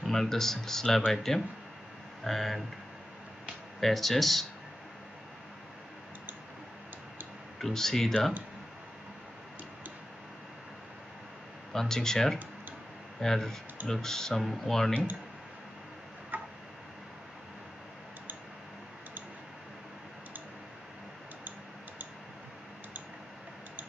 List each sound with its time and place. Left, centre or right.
0.0 s speech: centre
3.8 s speech: centre
7.5 s speech: centre
11.7 s speech: centre
16.3 s tick-tock: right